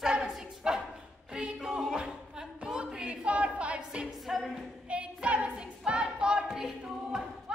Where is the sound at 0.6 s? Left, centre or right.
Centre.